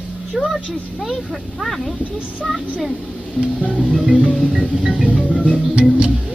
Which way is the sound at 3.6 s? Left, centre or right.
Left.